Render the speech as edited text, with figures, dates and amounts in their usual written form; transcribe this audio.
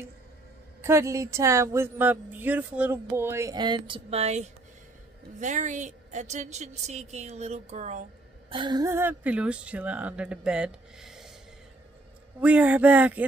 Cuddly time with my beautiful little boy and my very attention-seeking little girl. Pilou's chilling under the bed. We are back.